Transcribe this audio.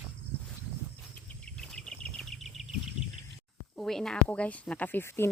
Uwi na ako guys. Naka 15.